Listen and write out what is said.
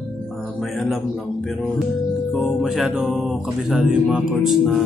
May alam lang, pero hindi ko masyado kabisado yung mga chords na.